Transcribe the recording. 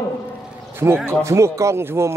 ឈ្មោះកងឈ្មោះ។